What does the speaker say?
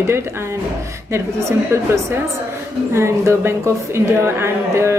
It, and that was a simple process, and the Bank of India and their